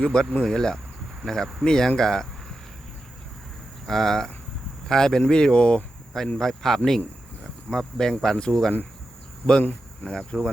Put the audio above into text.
อยู่เบิดมืออยู่แล้วนะครับ มีหยังกะ ถ่ายเป็นวิดีโอเป็นภาพนิ่งนะครับมาแบ่งปันสู่กัน เบิ้งนะครับสู่กัน